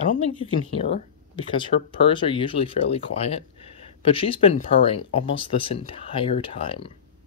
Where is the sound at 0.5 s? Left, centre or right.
Centre.